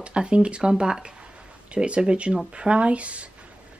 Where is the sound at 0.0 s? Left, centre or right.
Right.